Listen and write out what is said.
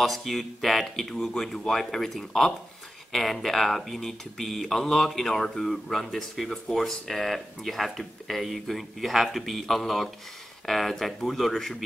Ask you that it will going to wipe everything up, and you need to be unlocked in order to run this script. Of course, you have to be unlocked. That bootloader should be